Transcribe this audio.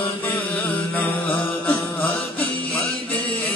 अल्लाह।